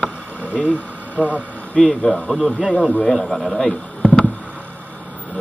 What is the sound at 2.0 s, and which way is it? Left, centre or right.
Speech, centre.